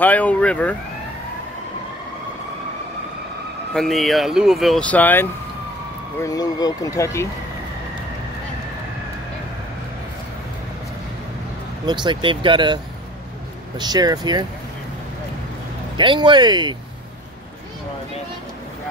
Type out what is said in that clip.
Ohio River on the Louisville side. We're in Louisville, Kentucky. Looks like they've got a sheriff here. Gangway!